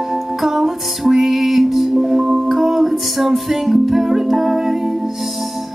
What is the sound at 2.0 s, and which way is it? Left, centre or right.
Music, centre.